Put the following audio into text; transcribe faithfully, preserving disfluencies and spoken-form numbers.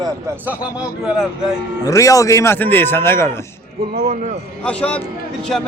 Bəli, bəli. Saxlamalı düvələr də. Real qiymətini deyirsən də qardaş. Aşağı bir kəmər.